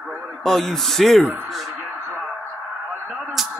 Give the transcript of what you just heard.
Are you serious?